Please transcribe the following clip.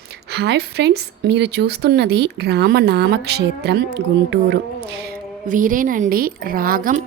Hi friends, మీరు చూస్తున్నది రామనామక్షేత్రం గుంటూరు. వీరేనండి రాగం.